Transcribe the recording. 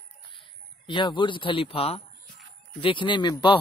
यह बुर्ज खलीफा देखने में।